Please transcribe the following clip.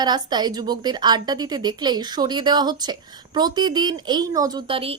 রাস্তায় যুবকদের আড্ডা দিতে দেখলেই সরিয়ে দেওয়া হচ্ছে। প্রতিদিন এই নজরদারি।